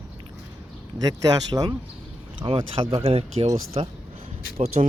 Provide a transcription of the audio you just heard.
দেখতে আসলাম আমার ছাদ বাগানের কী অবস্থা। প্রচণ্ড।